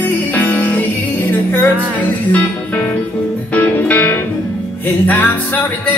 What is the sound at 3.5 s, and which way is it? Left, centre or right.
Music, left.